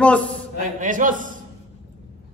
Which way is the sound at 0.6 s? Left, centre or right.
Right.